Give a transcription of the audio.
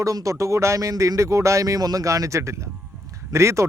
തൊട്ടുകൂടായ്മയും തീണ്ടിക്കൂടായ്മയും ഒന്നും കാണിച്ചിട്ടില്ല. ഈ.